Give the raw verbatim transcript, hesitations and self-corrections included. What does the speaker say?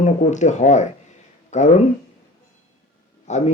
করতে হয়, কারণ আমি।